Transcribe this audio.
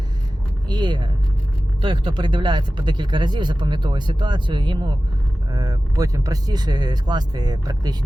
І той, хто передивляється по декілька разів, запам'ятовує ситуацію, йому потім простіше скласти практичний.